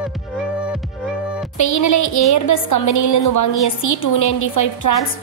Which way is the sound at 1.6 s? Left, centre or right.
Left.